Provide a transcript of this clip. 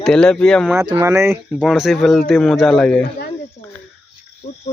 Tilapia মাছ মানেই বড়শি ফেলতে মজা লাগে।